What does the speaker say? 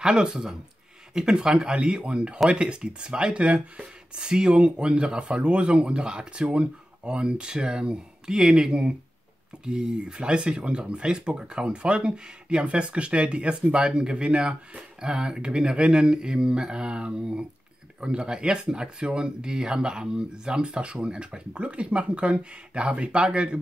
Hallo zusammen, ich bin Frank Ali und heute ist die zweite Ziehung unserer Verlosung, unserer Aktion und diejenigen, die fleißig unserem Facebook-Account folgen, die haben festgestellt, die ersten beiden Gewinnerinnen in unserer ersten Aktion, die haben wir am Samstag schon entsprechend glücklich machen können. Da habe ich Bargeld